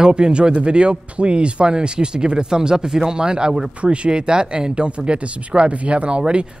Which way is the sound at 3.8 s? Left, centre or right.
Right.